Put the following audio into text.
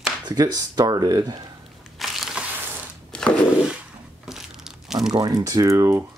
To get started, I'm going to